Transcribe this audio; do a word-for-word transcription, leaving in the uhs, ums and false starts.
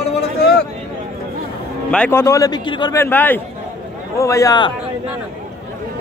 ভাই কত হলে বিক্রি করবেন ভাই? ও ভাইয়া।